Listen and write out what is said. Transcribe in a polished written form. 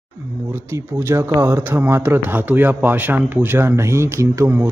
मूर्ति पूजा का अर्थ मात्र धातु या पाषाण पूजा नहीं, किंतु।